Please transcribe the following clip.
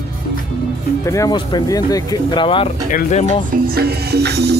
Teníamos pendiente que grabar el demo.